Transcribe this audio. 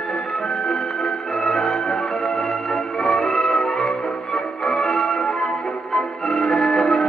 (no speech)